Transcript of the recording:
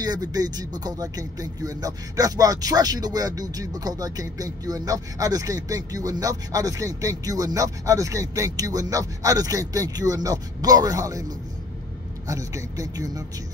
Every day, Jesus, because I can't thank you enough. That's why I trust you the way I do, Jesus, because I can't thank you enough. I just can't thank you enough. I just can't thank you enough. I just can't thank you enough. I just can't thank you enough. Glory, hallelujah. I just can't thank you enough, Jesus.